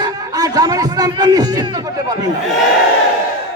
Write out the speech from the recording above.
আর জামাত ইসলামকে নিশ্চিন্ত করতে পারবেন না।